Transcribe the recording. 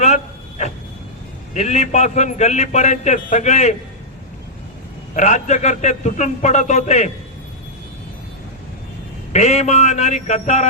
दिल्लीपासून गल्लीपर्यंतचे सगळे राज्यकर्ते तुटून पडत होते. बेईमान आणि गद्दार.